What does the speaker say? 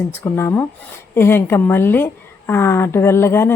ఎంచుకున్నాము. ఇంకా మళ్ళీ అటు వెళ్ళగానే.